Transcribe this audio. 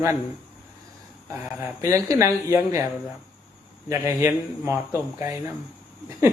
วัน เป็นหยังคือนั่งเอียงแท้ เพิ่นว่า อยากให้เห็นหม้อต้มไก่นำ